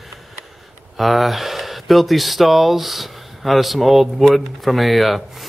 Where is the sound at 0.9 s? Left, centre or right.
Centre.